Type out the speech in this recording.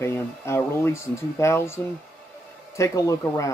Band, released in 2000. Take a look around.